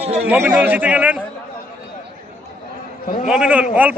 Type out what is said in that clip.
মমিনুল জিতে গেলেন। মমিনুল অল্প।